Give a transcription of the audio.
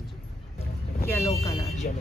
Yellow colour.